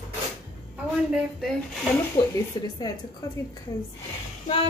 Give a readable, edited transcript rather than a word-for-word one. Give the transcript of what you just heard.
I wonder if they, let me put this to the side to cut it because